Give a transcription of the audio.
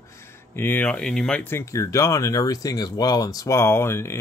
You know, and you might think you're done and everything is well and swell, and